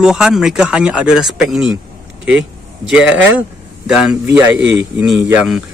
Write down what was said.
Keseluruhan mereka hanya ada spek ini. Okey, JLL dan VIA ini yang.